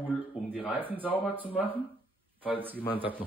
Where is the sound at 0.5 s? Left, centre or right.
Centre.